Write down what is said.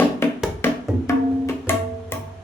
(no speech)